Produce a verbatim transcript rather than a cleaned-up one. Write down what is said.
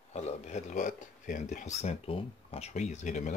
هلا بهذا الوقت في عندي حصين توم مع شوي صغيرة ملح.